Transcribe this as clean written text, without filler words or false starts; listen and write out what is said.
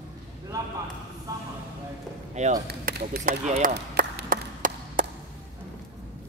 8 sama. Ayo, fokus lagi, ayo.